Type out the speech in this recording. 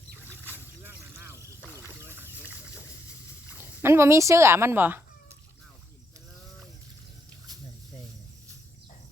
มันบ่มีเสื้อมันบ่ น้ำแซง